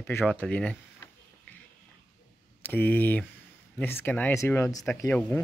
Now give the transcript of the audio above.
ali, né? E nesses canais eu destaquei alguns.